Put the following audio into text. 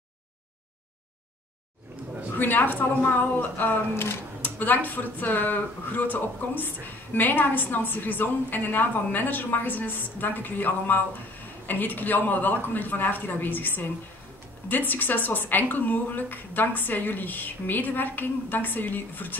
Goedenavond allemaal. Bedankt voor het grote opkomst. Mijn naam is Nancy Grison en in de naam van Manager Magazines dank ik jullie allemaal en heet ik jullie allemaal welkom dat jullie vanavond hier aanwezig zijn. Dit succes was enkel mogelijk dankzij jullie medewerking, dankzij jullie vertrouwen.